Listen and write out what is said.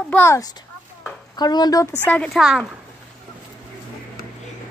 Bust. Because we're going to do it the second time.